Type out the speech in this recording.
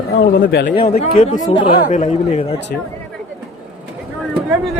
நான் உங்களுக்கு வந்து விலையை வந்து கேட்டு சொல்கிறேன் அப்படியே லைவ்ல ஏதாச்சும்.